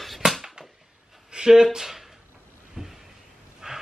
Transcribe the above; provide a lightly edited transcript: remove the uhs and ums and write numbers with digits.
Shit.